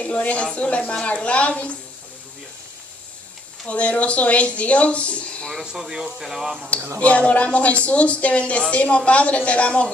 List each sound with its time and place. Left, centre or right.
0.0 s speech: left
3.6 s speech: left
5.6 s speech: centre
7.1 s speech: left